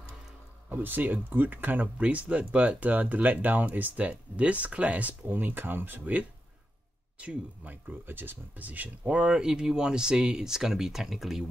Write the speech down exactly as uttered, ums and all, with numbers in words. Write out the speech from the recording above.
I would say a good kind of bracelet, but uh, the letdown is that this clasp only comes with two micro adjustment position, or if you want to say it's gonna be technically.